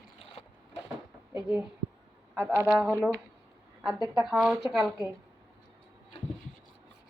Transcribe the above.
এই যে আদা হলো, অর্ধেকটা খাওয়া হচ্ছে কালকে।